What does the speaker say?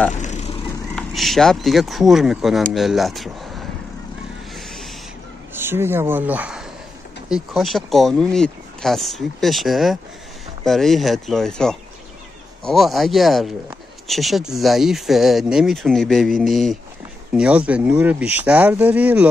شب دیگه کور می‌کنن ملت رو. چی بگم والا، ای کاش قانونی تصویب بشه برای headlight ها. آقا اگر چشت ضعیفه، نمی‌تونی ببینی، نیاز به نور بیشتر داری.